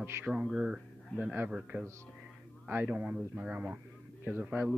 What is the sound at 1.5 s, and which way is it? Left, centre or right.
Speech, centre.